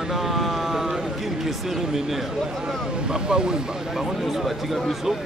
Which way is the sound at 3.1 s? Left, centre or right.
Right.